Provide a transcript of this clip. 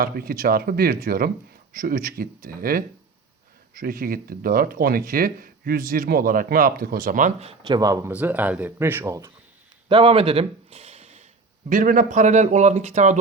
2 çarpı 1 diyorum. Şu 3 gitti. Şu 2 gitti, 4, 12, 120 olarak ne yaptık o zaman? Cevabımızı elde etmiş olduk. Devam edelim. Birbirine paralel olan iki tane